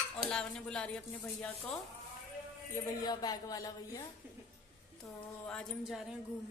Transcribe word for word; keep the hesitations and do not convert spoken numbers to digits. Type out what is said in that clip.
और लावण्या बुला रही है अपने भैया को, ये भैया बैग वाला भैया। तो आज हम जा रहे हैं घूमने।